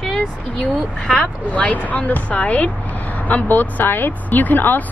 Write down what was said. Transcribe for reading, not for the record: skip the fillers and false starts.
You have lights on the side, on both sides. You can also